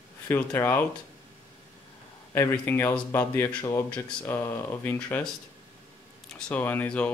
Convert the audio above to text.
Filter out everything else but the actual objects of interest. So, and it's all.